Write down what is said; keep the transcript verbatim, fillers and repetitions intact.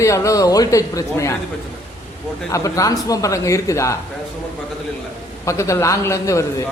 Voltage பிரச்சனையா? Voltage பிரச்சனை, voltage. அப்போ டிரான்ஸ்ஃபார்மர் அங்கே இருக்குதா? டிரான்ஸ்ஃபார்மர் பக்கத்தில் இல்லை. பக்கத்தில் லாங்லேருந்து வருது.